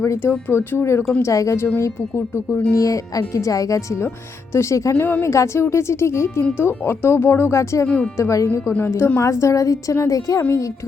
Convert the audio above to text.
বাড়িতেও প্রচুর এরকম জায়গা জমি, পুকুর টুকুর নিয়ে আর কি জায়গা ছিল। তো সেখানেও আমি গাছে উঠেছি ঠিকই, কিন্তু অত বড় গাছে আমি উঠতে পারিনি কোনো দিন। তো মাছ ধরা দিচ্ছে না দেখে আমি একটু।